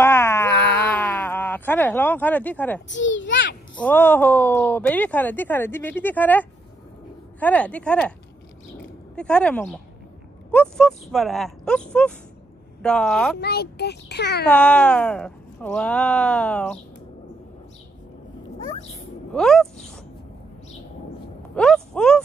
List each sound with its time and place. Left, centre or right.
0.0 s a sound: centre
0.5 s a sound: left
0.9 s a sound: centre
2.9 s a child's voice: left
3.7 s speech: centre
9.1 s speech: centre
13.4 s a child's voice: left
14.4 s speech: centre
18.9 s speech: centre
21.5 s speech: centre